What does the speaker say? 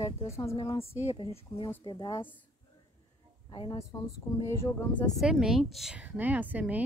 Trouxe umas melancia pra gente comer uns pedaços. Aí nós fomos comer e jogamos a semente, né? A semente.